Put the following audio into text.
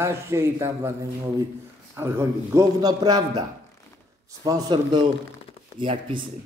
I tam pan mówi, alkoholik. Gówno prawda. Sponsor był, jak